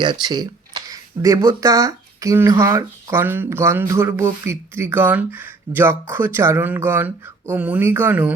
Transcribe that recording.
আছে। দেবতা, কিন্নর, গন্ধর্ব, পিতৃগণ, যক্ষ, চারণগণ ও মুনিগণও।